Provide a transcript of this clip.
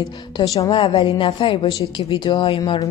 تا شما اولین نفری باشید که ویدیوهای ما رو.